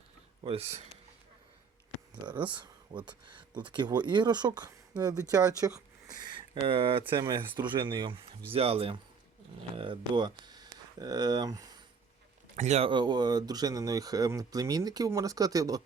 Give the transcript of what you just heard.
Ось зараз. От до таких іграшок дитячих. Це ми з дружиною взяли для дружининих племінників, можна сказати.